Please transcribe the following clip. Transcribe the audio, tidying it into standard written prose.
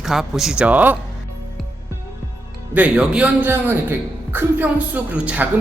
가 보시죠. 네, 여기 현장은 이렇게 큰 평수 그리고 작은